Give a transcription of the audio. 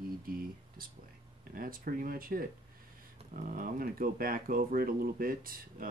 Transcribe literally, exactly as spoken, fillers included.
E D display. And that's pretty much it. Uh, I'm gonna go back over it a little bit.